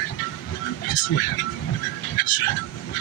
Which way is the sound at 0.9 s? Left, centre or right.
Left.